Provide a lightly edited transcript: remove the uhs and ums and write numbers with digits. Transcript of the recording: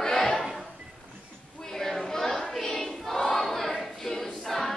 We're looking forward to some.